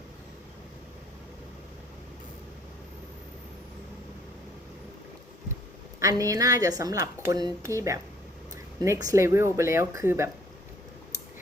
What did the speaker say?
อันนี้น่าจะสำหรับคนที่แบบ next level ไปแล้วคือแบบ